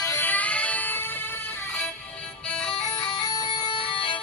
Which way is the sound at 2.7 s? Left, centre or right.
Left.